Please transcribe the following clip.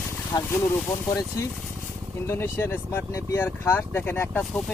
ঘাসগুলো রোপণ করেছি, ইন্দোনেশিয়ান স্মার্ট নেপিয়ার ঘাস। দেখেন একটা ছোপে।